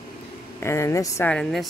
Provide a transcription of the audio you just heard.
And then this side and this